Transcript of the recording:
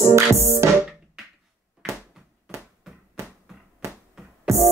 (no speech)